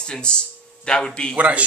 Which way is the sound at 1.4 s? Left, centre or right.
Right.